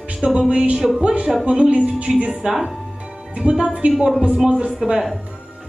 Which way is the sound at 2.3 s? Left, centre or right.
Centre.